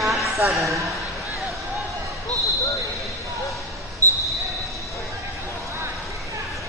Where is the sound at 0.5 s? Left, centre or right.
Centre.